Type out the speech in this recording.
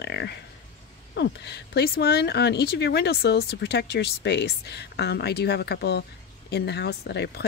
There. Oh, place one on each of your windowsills to protect your space. I do have a couple in the house that I put.